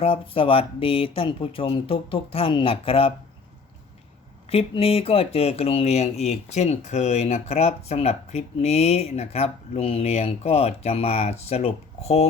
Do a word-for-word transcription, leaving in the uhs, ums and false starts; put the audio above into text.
ครับสวัสดีท่านผู้ชมทุกทุกท่านนะครับ คลิปนี้ก็เจอกับลุงเนียงอีกเช่นเคยนะครับสำหรับคลิปนี้นะครับ ลุงเนียงก็จะมาสรุปโค้ง